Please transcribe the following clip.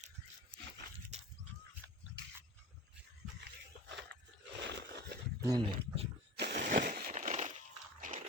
Ini.